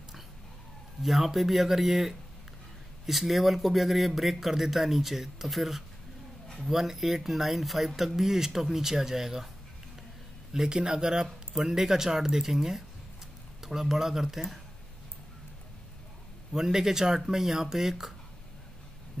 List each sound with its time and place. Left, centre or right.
1.0 s speech: centre
10.5 s speech: centre
16.5 s speech: centre